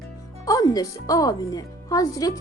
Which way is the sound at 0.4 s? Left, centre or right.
Centre.